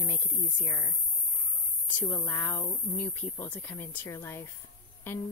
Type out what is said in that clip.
Make it easier to allow new people to come into your life and